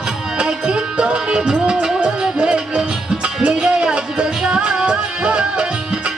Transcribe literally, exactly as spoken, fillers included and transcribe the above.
একদিন তুমি ভুল ভেঙে ফিরে আসবে যখন।